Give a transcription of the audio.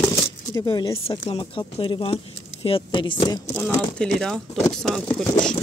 Bir de böyle saklama kapları var. Fiyatları ise 16 lira 90 kuruş.